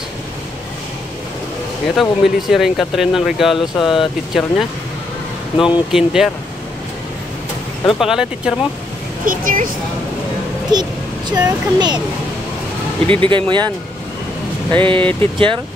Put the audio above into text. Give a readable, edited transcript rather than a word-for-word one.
Ito, bumili si Rain Catherine ng regalo sa teacher niya nung kinder. Anong pangalan teacher mo? Teacher Camille. Ibibigay mo yan kay teacher?